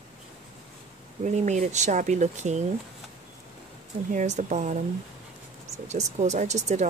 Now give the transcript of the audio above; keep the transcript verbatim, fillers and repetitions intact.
Really made it shabby looking. And here's the bottom. So it just goes, I just did it.